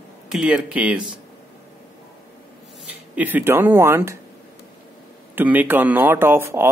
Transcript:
Clear case. If you don't want to make a note of all